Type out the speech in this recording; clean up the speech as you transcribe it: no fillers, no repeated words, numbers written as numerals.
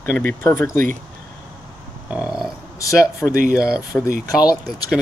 Going to be perfectly set for the collet that's going to